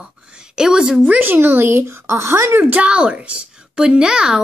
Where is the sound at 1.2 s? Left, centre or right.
Right.